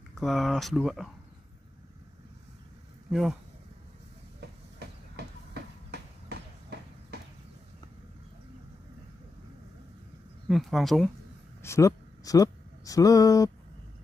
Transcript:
Kelas 2. Yo. Langsung slep, slep, slep.